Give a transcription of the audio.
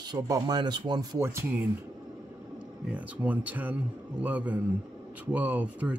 So about minus 114. Yeah, it's 110, 11, 12, 13.